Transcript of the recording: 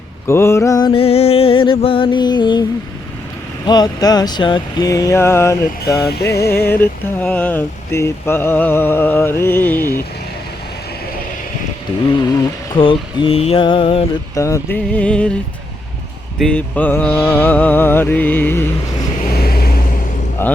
কোরআনের বাণী, হতাশা কি আর তাদের থাকতে পারে? দুঃখ কি আর তাদের থাকতে পারে?